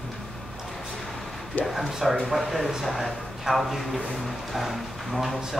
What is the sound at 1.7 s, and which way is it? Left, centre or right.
Speech, centre.